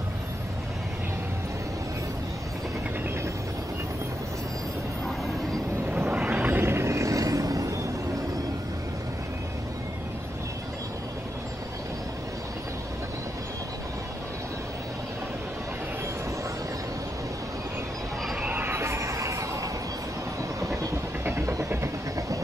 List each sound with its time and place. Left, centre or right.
5.9 s vehicle: right
6.1 s vehicle: centre; by 7.8 s right
18.5 s music: right
20.6 s train: right
21.2 s vehicle: right